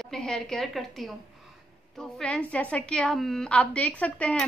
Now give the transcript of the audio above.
अपने hair care करती हूँ। तो फ्रेंड्स, जैसा कि आप देख सकते हैं।